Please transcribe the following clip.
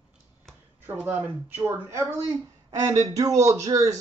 Triple Diamond Jordan Eberle. And a dual jersey.